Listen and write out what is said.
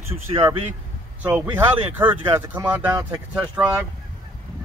2 CRV. So we highly encourage you guys to come on down, take a test drive.